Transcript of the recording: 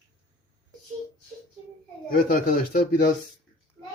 Evet arkadaşlar, biraz